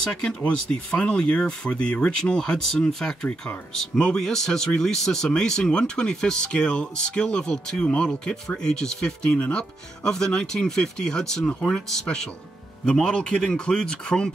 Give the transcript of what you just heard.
Second was the final year for the original Hudson factory cars. Moebius has released this amazing 1/25th scale skill level 2 model kit for ages 15 and up of the 1950 Hudson Hornet Special. The model kit includes chrome